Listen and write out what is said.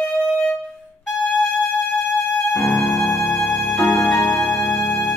(no speech)